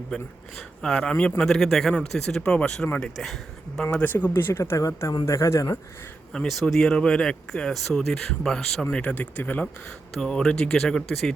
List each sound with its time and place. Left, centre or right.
0.8 s speech: centre
4.0 s speech: left
4.8 s speech: left
6.5 s speech: centre; by 9.6 s left
10.2 s speech: centre